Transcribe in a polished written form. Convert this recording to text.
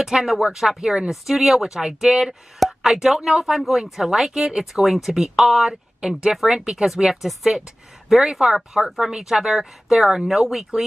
Attend the workshop here in the studio, which I did. I don't know if I'm going to like it. It's going to be odd and different because we have to sit very far apart from each other. There are no weekly.